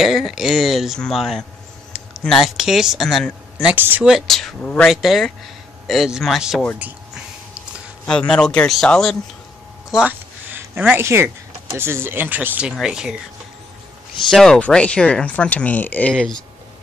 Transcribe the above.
Here is my knife case, and then next to it, right there, is my sword. I have a Metal Gear Solid cloth, and right here, this is interesting right here. So, right here in front of me is